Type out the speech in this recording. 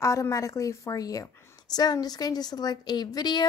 automatically for you. So I'm just going to select a video.